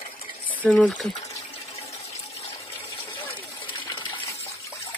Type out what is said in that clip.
Сынулька.